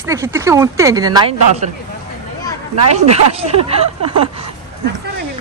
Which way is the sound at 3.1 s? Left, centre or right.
Centre.